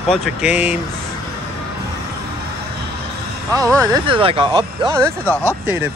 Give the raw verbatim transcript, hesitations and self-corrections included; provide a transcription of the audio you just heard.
Bunch of games. Oh look, this is like a up. Oh, this is an updated.